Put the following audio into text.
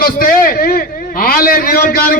వస్తే ఆలేరు నియోజకవర్గానికి.